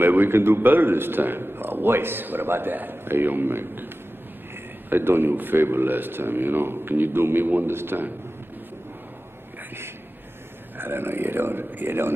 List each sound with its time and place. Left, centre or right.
0.0 s a man's voice: right
10.8 s a man's voice: right